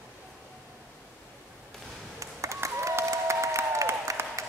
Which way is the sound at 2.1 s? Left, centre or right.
Right.